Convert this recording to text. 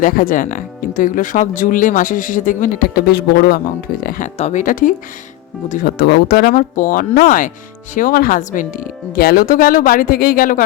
দেখা যায় না, কিন্তু এগুলো সব জুড়লে মাসের শেষে দেখবেন এটা একটা বেশ বড় অ্যামাউন্ট হয়ে যায়। হ্যাঁ, তবে এটা ঠিক, বোধিসত্ত্ববাবু তো আর আমার পর নয়, সেও আমার হাজব্যান্ডই। গেল তো গেল, বাড়ি থেকেই গেল।